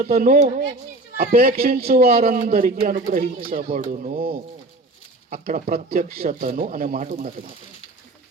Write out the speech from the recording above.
అపేక్షించు వారందరికీ అనుగ్రహించబడును. అక్కడ ప్రత్యక్షతను అనే మాట ఉంది అక్కడ.